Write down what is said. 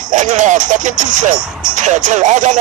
Now you have fucking t-shirt. I got.